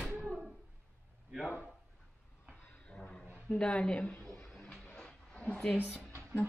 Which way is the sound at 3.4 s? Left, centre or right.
Centre.